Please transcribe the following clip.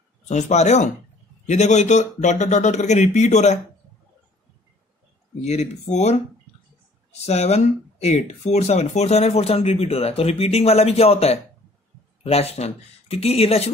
समझ पा रहे हो? ये देखो, ये तो dot dot dot dot करके रिपीट हो रहा है, ये 4 7 8 4 7 4 7 8 4 7 रिपीट हो रहा है। तो रिपीटिंग वाला भी क्या होता है? रैशनल, क्योंकि इरेशनल।